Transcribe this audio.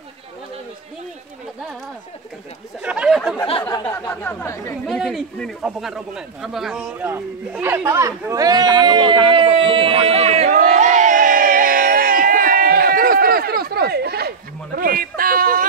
Ini rombongan. Rombongan. Tangan lu, tangan lu. Terus, terus, terus, terus. Kita.